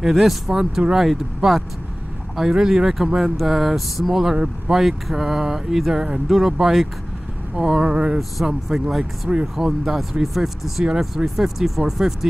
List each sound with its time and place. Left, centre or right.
0.0 s speech: centre
8.2 s speech: centre